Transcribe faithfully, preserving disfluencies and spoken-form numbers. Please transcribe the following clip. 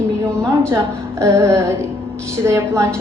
Milyonlarca e, kişide yapılan.